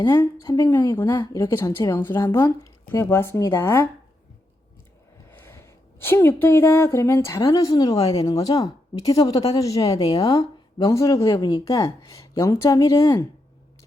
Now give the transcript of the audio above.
는 300명이구나. 이렇게 전체 명수를 한번 구해보았습니다. 16등이다. 그러면 잘하는 순으로 가야 되는 거죠? 밑에서부터 따져주셔야 돼요. 명수를 구해보니까 0.1은